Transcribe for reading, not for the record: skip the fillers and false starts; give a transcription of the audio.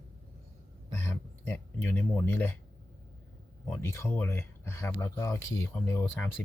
นะครับ เนี่ยอยู่ในโหมดนี้เลย โหมด Eco เลยนะครับ แล้วก็ขี่ความเร็ว 30